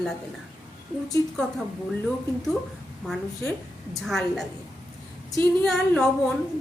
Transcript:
লাগে না, উচিত কথা বললেও কিন্তু মানুষের ঝাল লাগে। চিনি আর লবণ।